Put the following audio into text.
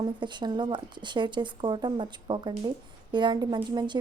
Comment సెక్షన్లో share చేసుకోవటం మర్చిపోకండి. ఇలాంటి మంచి మంచి.